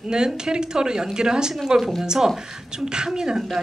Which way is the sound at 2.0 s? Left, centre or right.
Centre.